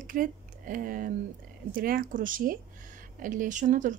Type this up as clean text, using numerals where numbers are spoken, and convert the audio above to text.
فكرة دراع كروشيه لشنط.